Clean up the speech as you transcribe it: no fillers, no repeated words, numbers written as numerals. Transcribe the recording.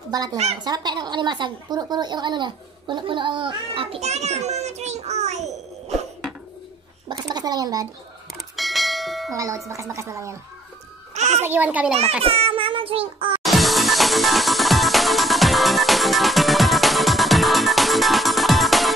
Balat na lang. Sarap kaya ng alimasag. Puno-puno yung ano niya. Puno-puno ang aki. Mama drink all. Bakas-bakas na lang yan, Brad. Mga lods, bakas-bakas na lang yan. At least nag-iwan kami ng bakas. Mama drink all.